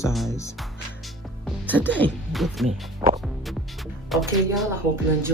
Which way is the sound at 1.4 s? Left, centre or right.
Centre.